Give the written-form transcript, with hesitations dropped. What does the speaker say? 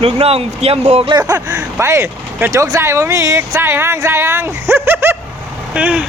ลูกน้องเตรียมโบกเลย ไป กระจกใส่บ่มีอีกใส่ห้างใส่ห้าง